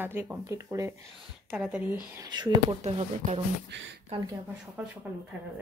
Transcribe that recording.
তাড়াতাড়ি কমপ্লিট করে তাড়াতাড়ি শুয়ে পড়তে হবে, কারণ কালকে আবার সকাল সকাল ওঠার।